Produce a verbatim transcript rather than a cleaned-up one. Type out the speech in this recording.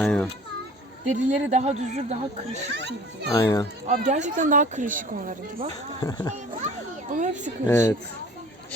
Aynen. Derileri daha düzdür, daha kırışıktır diyor. Aynen. Abi gerçekten daha kırışık onlarınki bak. Ama hepsi kırışık. Evet.